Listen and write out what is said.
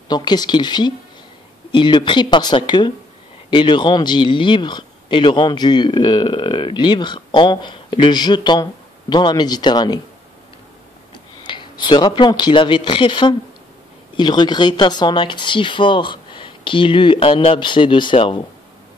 Donc qu'est-ce qu'il fit? Il le prit par sa queue et le rendit libre en le jetant dans la Méditerranée. Se rappelant qu'il avait très faim, il regretta son acte si fort qu'il eut un abcès de cerveau.